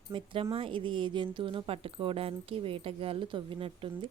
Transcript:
మిత్రమా, ఇది ఏ జంతువునో పట్టుకోవడానికి వేటగాళ్ళు తవ్వినట్టుంది.